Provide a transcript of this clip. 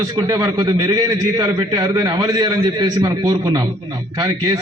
చూసుకుంటే మనకు కొద్దిగా మెరుగైన జీతాలు పెట్టారు, దాన్ని అమలు చేయాలని చెప్పేసి మనం కోరుకున్నాం. కానీ.